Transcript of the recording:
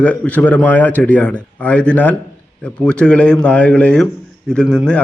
വിഷപരമായ ചെടിയാണ്. ആയതിനാൽ പൂച്ചകളെയും നായകളെയും ഇതിൽ നിന്ന്.